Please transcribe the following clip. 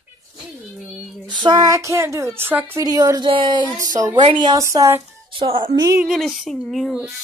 Sorry I can't do a truck video today. It's so rainy outside. So I'm gonna sing you a